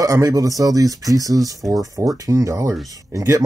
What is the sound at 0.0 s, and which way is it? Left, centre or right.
Speech, right.